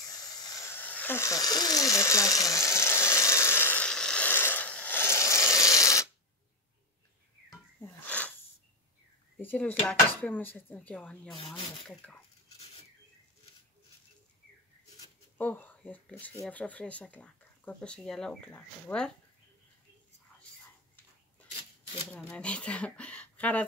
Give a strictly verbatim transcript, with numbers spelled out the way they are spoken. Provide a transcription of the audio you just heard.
Kyk daar. Oeh, dit lyk lekker. Ja. Weet jy hoe lekker speel mens dit met jou hand, jou hande, kyk al. Och, hier is juffrou vreeslik lekker. Ek hoop is vir julle ook lekker, hoor. Juffrou nou net. Gerard.